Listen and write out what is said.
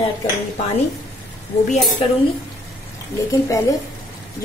Add करूँगी पानी, वो भी ऐड करूँगी, लेकिन पहले।